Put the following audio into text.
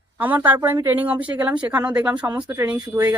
আমার তারপরে আমি ট্রেনিং অফিসে গেলাম, সেখানেও দেখলাম সমস্ত ট্রেনিং শুরু হয়ে গেছে।